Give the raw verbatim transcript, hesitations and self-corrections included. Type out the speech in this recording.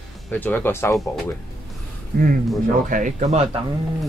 去做一個修補嘅。嗯冇錯。，OK，咁啊等。